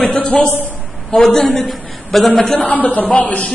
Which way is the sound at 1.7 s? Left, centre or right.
Centre.